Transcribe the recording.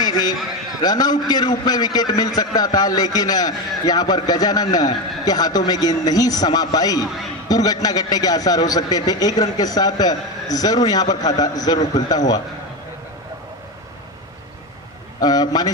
थी, रनआउट के रूप में विकेट मिल सकता था, लेकिन यहां पर गजानन के हाथों में गेंद नहीं समा पाई। दुर्घटना घटने के आसार हो सकते थे। एक रन के साथ जरूर यहां पर खाता जरूर खुलता हुआ। माने।